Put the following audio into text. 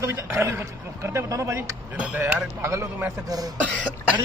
करते बताना भाई। यार पागल हो तुम, ऐसे कर रहे हो।